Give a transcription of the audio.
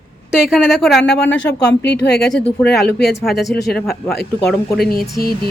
তো এখানে দেখো রান্নাবান্না সব কমপ্লিট হয়ে গেছে। দুপুরের আলু পেঁয়াজ ভাজা ছিল, সেটা একটু গরম করে নিয়েছি।